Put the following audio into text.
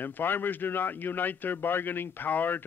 And farmers do not unite their bargaining power to